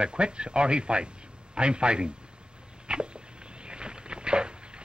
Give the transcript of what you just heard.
Quits or he fights. I'm fighting.